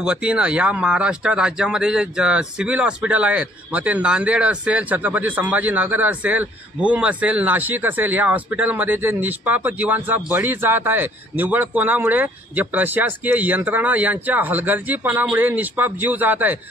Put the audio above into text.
वतीनं या महाराष्ट्र राज्यामध्ये जे सिव्हिल हॉस्पिटल आहेत, मग ते नांदेड असेल, छत्रपती संभाजीनगर असेल, भूम असेल, नाशिक असेल, या हॉस्पिटलमध्ये जे निष्पाप जीवांचा बळी जात आहे, निव्वळ कोणामुळे, जे प्रशासकीय यंत्रणा यांच्या हलगर्जीपणामुळे निष्पाप जीव जात आहे.